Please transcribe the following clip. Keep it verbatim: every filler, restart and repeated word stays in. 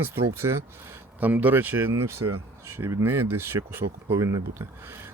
Інструкція. Там, до речі, не все. Ще від неї десь ще кусок повинен бути.